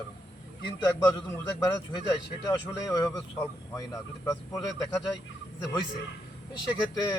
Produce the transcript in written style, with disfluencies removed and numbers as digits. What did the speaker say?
কিন্তু একবার যদি মোজাইক ভাইরাস হয়ে যায় সেটা আসলে ওইভাবে সলভ হয় না। যদি প্রাথমিক পর্যায়ে দেখা যায় যে হয়েছে, সেক্ষেত্রে।